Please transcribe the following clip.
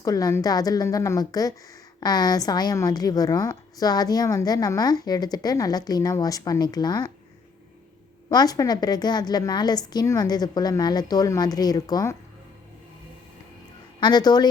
வந்து அதுலேருந்தும் நமக்கு சாயம் மாதிரி வரும். ஸோ அதையும் வந்து நம்ம எடுத்துகிட்டு நல்லா க்ளீனாக வாஷ் பண்ணிக்கலாம். வாஷ் பண்ண பிறகு அதில் மேலே ஸ்கின் வந்து இது போல் மேலே தோல் மாதிரி இருக்கும். அந்த தோலையும்.